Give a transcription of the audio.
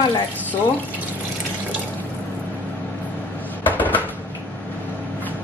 Like so.